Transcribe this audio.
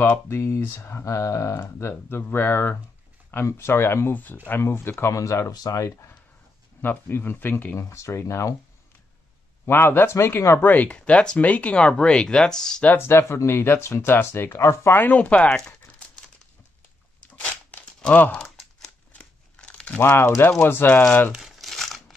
Up these the rare. I'm sorry, I moved the commons out of sight. Not even thinking straight now. Wow, that's making our break. That's making our break. That's fantastic. Our final pack. Oh, wow, that was.